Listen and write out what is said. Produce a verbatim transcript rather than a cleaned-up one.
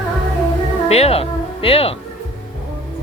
เตี้ยเตี้ย.